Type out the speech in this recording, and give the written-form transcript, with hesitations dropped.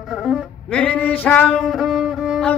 ሚኒሻው።